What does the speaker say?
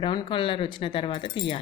Brown colour వచ్చిన తర్వాత తీయాలి.